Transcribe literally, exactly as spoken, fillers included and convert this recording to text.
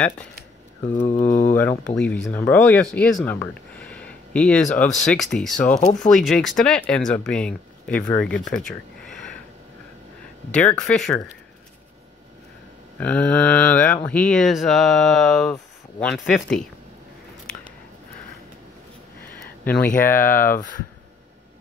Who I don't believe he's numbered. Oh, yes, he is numbered. He is of sixty. So hopefully Jake Stinnett ends up being a very good pitcher. Derek Fisher. Uh, that he is of one fifty. Then we have